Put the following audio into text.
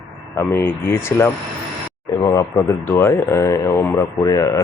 আমি গিয়েছিলাম এবং আপনাদের দোয়ায় ওমরা করে।